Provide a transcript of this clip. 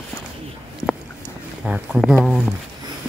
Tako da ono.